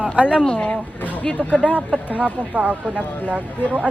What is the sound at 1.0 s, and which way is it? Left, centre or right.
Speech, left.